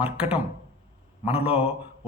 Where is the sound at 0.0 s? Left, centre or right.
Centre.